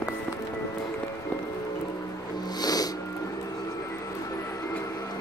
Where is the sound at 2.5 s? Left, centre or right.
Left.